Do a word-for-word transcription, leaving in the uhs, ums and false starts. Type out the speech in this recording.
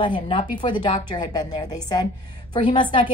Let him, not before the doctor had been there, they said, for he must not get.